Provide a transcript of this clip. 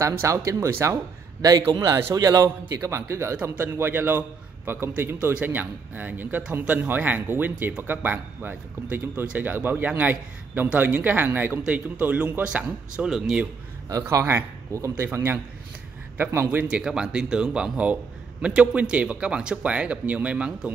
86916. Đây cũng là số Zalo, anh chị các bạn cứ gửi thông tin qua Zalo và công ty chúng tôi sẽ nhận những cái thông tin hỏi hàng của quý anh chị và các bạn, và công ty chúng tôi sẽ gửi báo giá ngay. Đồng thời những cái hàng này công ty chúng tôi luôn có sẵn số lượng nhiều ở kho hàng của công ty Phan Nhân. Rất mong quý anh chị các bạn tin tưởng và ủng hộ. Mến chúc quý anh chị và các bạn sức khỏe, gặp nhiều may mắn thuận.